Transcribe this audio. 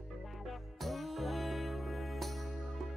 Ooh.